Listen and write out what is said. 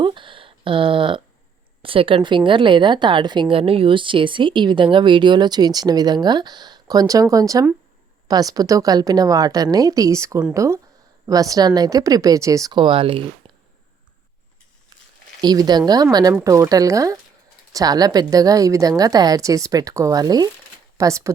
Second finger లేదా third ఫింగర్ను use చేసి ఈ విధంగా వీడియోలో చూపించిన విధంగా కొంచెం కొంచెం పసుపుతో కలిపిన వాటర్ని తీసుకుంటూ వస్త్రాన్ని అయితే ప్రిపేర్ చేసుకోవాలి. ఈ విధంగా మనం టోటల్గా చాలా పెద్దగా ఈ విధంగా తయారు చేసి పెట్టుకోవాలి. పసుపు.